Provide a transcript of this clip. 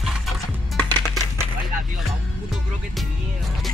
Venga, tío, va un puto croquet de mierda.